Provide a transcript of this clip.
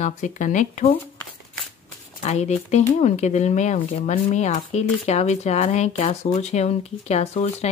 आपसे कनेक्ट हो। आइए देखते हैं उनके दिल में, उनके मन में आपके लिए क्या विचार हैं, क्या सोच है उनकी, क्या सोच रहे।